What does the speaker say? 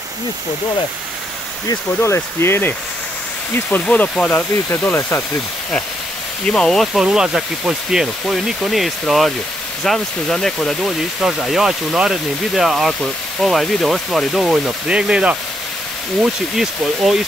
Ispod dole stijene, ispod vodopada, vidite dole sad ribu. Ima otvor, ulazak i pod stijenu koju niko nije istražio. Zamislite za neko da dođe i istraži, a ja ću u narednim videa, ako ovaj video ostvari dovoljno pregleda, ući ispod.